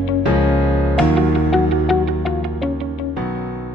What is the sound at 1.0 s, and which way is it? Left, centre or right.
Music, centre.